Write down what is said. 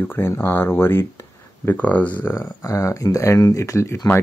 Ukraine are worried because in the end it might.